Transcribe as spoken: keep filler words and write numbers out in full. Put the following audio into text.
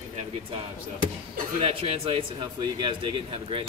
And have a good time. So hopefully that translates, and hopefully you guys dig it and have a great night.